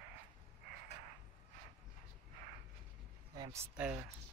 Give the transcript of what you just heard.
แฮมสเตอร์